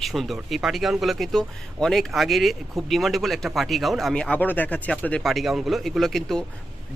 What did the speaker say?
সুন্দর। এই পার্টি গাউনগুলো কিন্তু অনেক আগের খুব ডিমান্ডেবল একটা পার্টি গাউন। আমি আবারও দেখাচ্ছি আপনাদের পার্টি গাউনগুলো। এগুলো কিন্তু